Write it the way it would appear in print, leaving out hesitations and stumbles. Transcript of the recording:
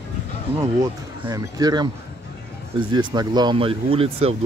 Ну вот, Эйн-Керем. Здесь на главной улице.